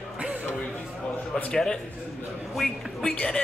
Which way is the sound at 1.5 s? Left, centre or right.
Centre.